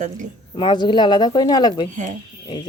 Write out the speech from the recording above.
মাছগুলো আলাদা করে নেওয়া লাগবে। হ্যাঁ। এই যে।